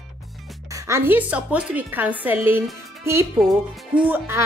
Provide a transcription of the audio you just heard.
And he's supposed to be counseling people who